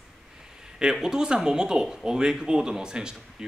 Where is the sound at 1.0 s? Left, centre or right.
Centre.